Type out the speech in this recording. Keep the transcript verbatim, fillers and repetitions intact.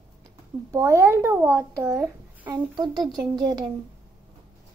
Boil the water and put the ginger in.